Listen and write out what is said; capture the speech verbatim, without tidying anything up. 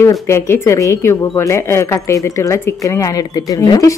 വൃത്തിയാക്കി ചെറിയ ക്യൂബ് പോലെ കട്ട് ചെയ്തിട്ടുള്ള ചിക്കൻ ഞാൻ എടുത്തിട്ടുണ്ട്. നിങ്ങൾക്ക്.